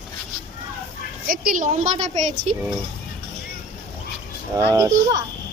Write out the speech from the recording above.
একটি লম্বাটা পেয়েছি। আর তুলবা?